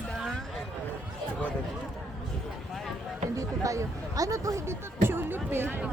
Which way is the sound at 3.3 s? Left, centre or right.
Right.